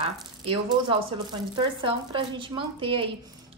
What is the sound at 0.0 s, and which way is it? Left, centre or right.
Speech, centre.